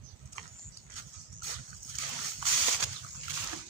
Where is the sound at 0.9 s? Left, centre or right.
Right.